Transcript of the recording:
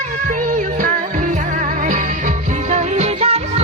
প্রিয় পাখি আয়, হৃদয়ের দ্বার।